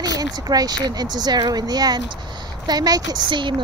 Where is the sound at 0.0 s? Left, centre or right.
Right.